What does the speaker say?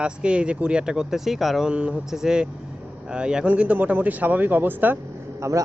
আজকে এই যে কুরিয়ারটা করতেছি, কারণ হচ্ছে যে এখন কিন্তু মোটামুটি স্বাভাবিক অবস্থা। আমরা